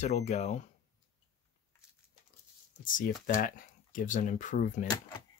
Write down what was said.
It'll go. Let's see if that gives an improvement.